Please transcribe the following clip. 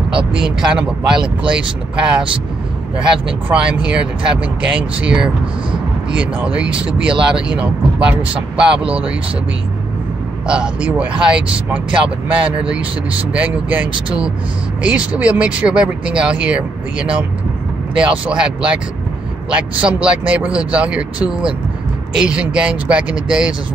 Of being kind of a violent place in the past. There has been crime here. There have been gangs here. You know, there used to be a lot of, you know, Barrio San Pablo. There used to be Leroy Heights, Montalbán Manor. There used to be Sureño gangs too. It used to be a mixture of everything out here, you know. They also had some black neighborhoods out here too, and Asian gangs back in the days as